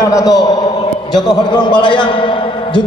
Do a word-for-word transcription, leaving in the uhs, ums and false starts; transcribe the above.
ᱚᱱᱟ ᱫᱚ ᱡᱚᱛᱚ ᱦᱚᱲ ᱜᱮᱵᱚᱱ ᱵᱟᱲᱟᱭᱟ।